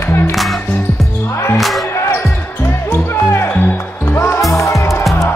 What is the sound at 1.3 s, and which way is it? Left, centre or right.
Music, left.